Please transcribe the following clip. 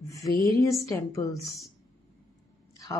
Various temples.